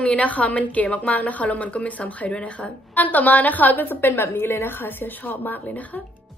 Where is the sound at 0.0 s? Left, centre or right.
Left.